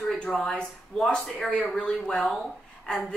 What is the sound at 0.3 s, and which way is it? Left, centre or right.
Speech, centre.